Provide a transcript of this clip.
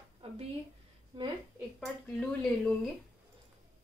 अभी मैं एक पार्ट ग्लू ले लूँगी।